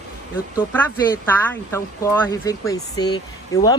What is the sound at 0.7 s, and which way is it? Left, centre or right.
Speech, centre.